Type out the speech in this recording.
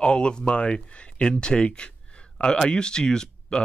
All of my intake. I used to use